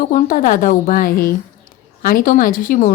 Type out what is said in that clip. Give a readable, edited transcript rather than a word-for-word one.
तो कोणता दादा उभा आहे आणि तो माझ्याशी.